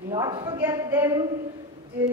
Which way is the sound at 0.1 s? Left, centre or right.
Centre.